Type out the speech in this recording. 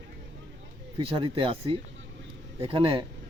ফিশারিতে আছি। এখানে।